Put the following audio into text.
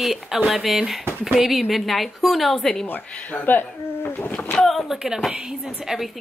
11, maybe midnight, who knows anymore. But oh, look at him, he's into everything.